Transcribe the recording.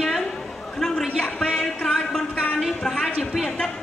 យើងក្នុងរយៈពេលក្រោយបុណ្យផ្កានេះប្រហែលជា2អាទិត្យ។